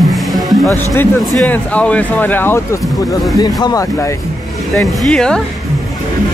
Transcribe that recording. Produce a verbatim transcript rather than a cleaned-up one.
Was steht uns hier ins Auge, ist nochmal der Autoscooter, also den fahren wir gleich. Denn hier